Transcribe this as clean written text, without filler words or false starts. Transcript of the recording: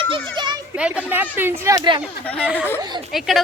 Welcome back to Instagram. ఇక్కడ.